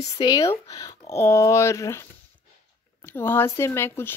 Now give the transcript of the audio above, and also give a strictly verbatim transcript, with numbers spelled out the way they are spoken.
Cell और वहाँ से मैं कुछ।